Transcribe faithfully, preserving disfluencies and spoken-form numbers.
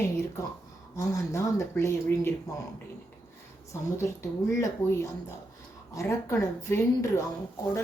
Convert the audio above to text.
இருக்கான், அவன் தான் அந்த பிள்ளையை விழுங்கியிருப்பான் அப்படின்னு. சமுத்திரத்து உள்ளே போய் அந்த அரக்கனை வென்று அவன் குடல்.